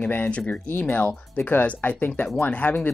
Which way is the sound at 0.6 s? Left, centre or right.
Left.